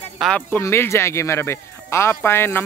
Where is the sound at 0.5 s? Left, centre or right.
Left.